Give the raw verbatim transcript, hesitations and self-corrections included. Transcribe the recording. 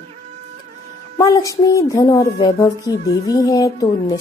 माँ लक्ष्मी धन और वैभव की देवी हैं, तो।